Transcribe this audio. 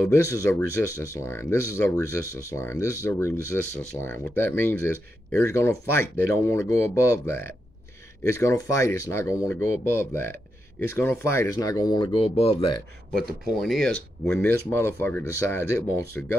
This is a resistance line. This is a resistance line. This is a resistance line. What that means is it's going to fight. They don't want to go above that. It's going to fight. It's not going to want to go above that. It's going to fight. It's not going to want to go above that. But the point is, when this motherfucker decides it wants to go,